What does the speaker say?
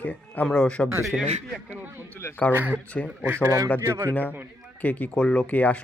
আমরা ওসব দেখি নাই, কারণ হচ্ছে ওসব আমরা দেখি না, কে কী করলো, কে আসলো।